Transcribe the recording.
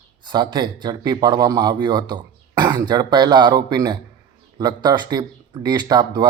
સાથે ઝડપી પાડવામાં આવ્યો હતો. ઝડપાયેલા આરોપીને લખતર ડી સ્ટાફ દ્વારા.